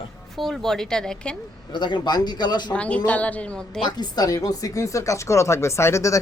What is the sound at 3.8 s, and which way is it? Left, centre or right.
Speech, left.